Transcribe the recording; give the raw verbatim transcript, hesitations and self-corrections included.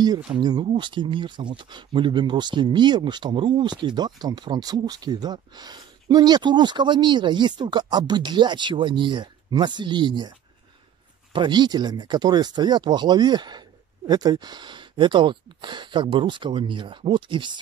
Там не русский мир, там вот мы любим русский мир, мы ж там русский, да, там французский, да. Но нету русского мира, есть только обыдлячивание населения правителями, которые стоят во главе этой, этого как бы русского мира. Вот и все.